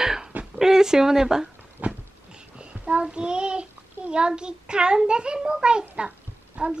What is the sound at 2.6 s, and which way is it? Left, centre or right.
A child's voice, right.